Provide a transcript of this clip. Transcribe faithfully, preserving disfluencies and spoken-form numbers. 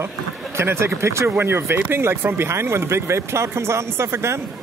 Can I take a picture when you're vaping, like from behind, when the big vape cloud comes out and stuff like that?